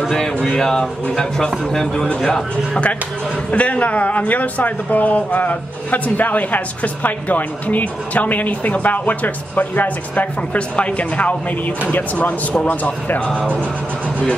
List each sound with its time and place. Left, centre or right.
0.6 s a man's voice: centre
3.5 s speech: left
10.8 s speech: left
11.9 s speech: left